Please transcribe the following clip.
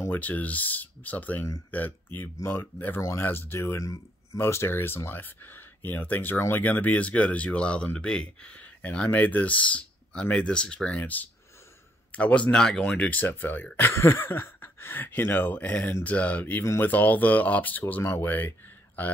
Which is something that everyone has to do in most areas in life. You know, things are only going to be as good as you allow them to be. And I made this experience. I was not going to accept failure, you know, and even with all the obstacles in my way,